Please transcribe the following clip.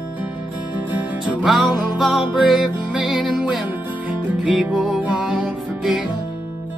To all of our brave men and women, the people won't forget.